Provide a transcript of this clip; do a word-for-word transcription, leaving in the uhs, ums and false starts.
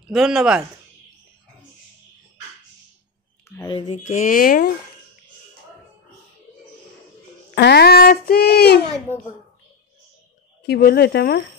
ধন্যবাদ। আর এদিকে হ্যাঁ আসছি। কি বললো এটা আমার?